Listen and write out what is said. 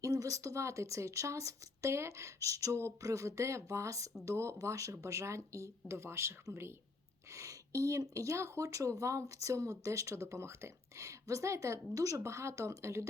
Інвестувати цей час в те, що приведе вас до ваших бажань і до ваших мрій. І я хочу вам в цьому дещо допомогти. Ви знаєте, дуже багато людей.